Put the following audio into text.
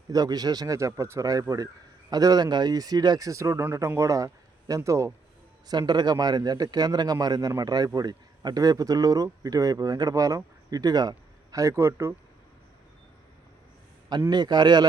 ఇది ఒక విశేషంగా చెప్పచ్చు రాయపూడి. అదేవిధంగా ఈ seed access road ఉండటం కూడా ఎంతో సెంటర్గా మారింది, అంటే కేంద్రంగా మారింది అనమాట రాయపూడి. అటువైపు తుళ్ళూరు, ఇటువైపు వెంకటపాలెం, ఇటుగా హైకోర్టు, అన్ని కార్యాలయాలు.